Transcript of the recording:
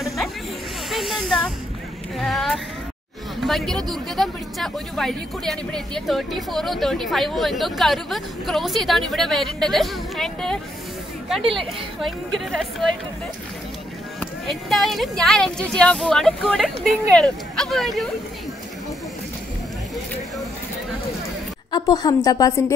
പിന്നെന്താ, ഭയങ്കര ദുർഗതം പിടിച്ച ഒരു വഴി കൂടിയാണ് ഇവിടെ എത്തിയത്. 34ഓ 35ഓ എന്തോ കർവ് ക്രോസ് ചെയ്താണ് ഇവിടെ വരേണ്ടത്. ആൻഡ് കണ്ടില്ലേ, ഭയങ്കര രസമായിട്ടുണ്ട്. എന്തായാലും ഞാൻ എൻജോയ് ചെയ്യാൻ പോവാണ്, കൂടെ നിങ്ങളും. അപ്പൊ വരൂ. അപ്പോൾ ഹംദ പാസിന്റെ